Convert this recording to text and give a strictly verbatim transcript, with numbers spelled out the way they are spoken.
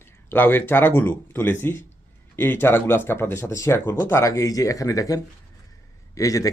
লাউয়ের চারাগুলো তুলেছি, এই চারাগুলো আজকে আপনাদের সাথে শেয়ার করব। তার আগে এই যে এখানে দেখেন, এই যে।